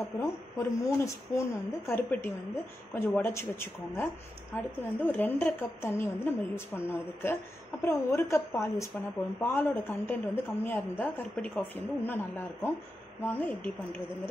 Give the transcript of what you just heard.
அப்புறம் ஒரு 3 ஸ்பூன் வந்து கருப்பட்டி வந்து கொஞ்சம் உடச்சி வச்சுக்கோங்க. அடுத்து வந்து ஒரு 2.5 கப் தண்ணி வந்து நம்ம யூஸ் பண்ணோம் இதுக்கு. அப்புறம் 1 கப் பால் யூஸ் பண்ணால் போதும். பாலோட கண்டென்ட் வந்து கம்மியாக இருந்தால் கருப்பட்டி காஃபி வந்து இன்னும் நல்லாயிருக்கும். வாங்க எப்படி பண்ணுறதுங்கிறத.